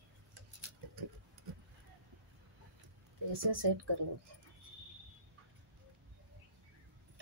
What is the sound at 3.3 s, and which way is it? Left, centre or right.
Speech, right.